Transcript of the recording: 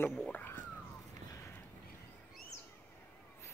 The water.